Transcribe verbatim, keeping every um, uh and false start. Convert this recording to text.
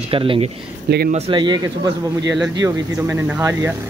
कर लेंगे। लेकिन मसला ये है कि सुबह सुबह मुझे एलर्जी हो गई थी तो मैंने नहा लिया।